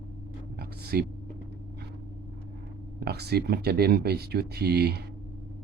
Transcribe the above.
หลัก 10 หลัก 10มันจะเด่นไปจุดที่